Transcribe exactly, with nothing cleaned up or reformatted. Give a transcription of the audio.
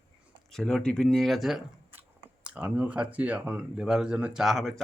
ছেলেও টিফিন নিয়ে গেছে, আমিও খাচ্ছি। এখন লেবারের জন্য চা হবে।